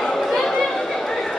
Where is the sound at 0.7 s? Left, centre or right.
Centre.